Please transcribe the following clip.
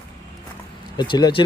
Cilik.